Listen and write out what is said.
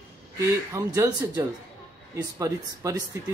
कि हम जल्द से जल्द इस परिस्थिति।